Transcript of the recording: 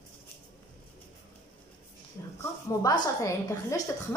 هكا مباشرة، يعني ما كنخليوش تتخمر.